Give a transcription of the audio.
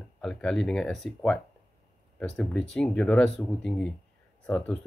Alkali dengan asid kuat. Lepas tu bleaching, deodorize suhu tinggi. 100.